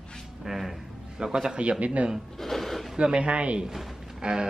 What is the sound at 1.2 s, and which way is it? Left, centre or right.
Speech, right.